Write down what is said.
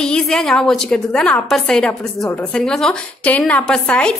ஈஸியாக ஞாபகம் வச்சுக்கிறதுக்கு தான் நான் அப்பர் சைடு அப்படி சொல்கிறேன், சரிங்களா? So 10 upper side.